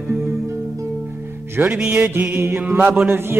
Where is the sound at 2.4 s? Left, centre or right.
Right.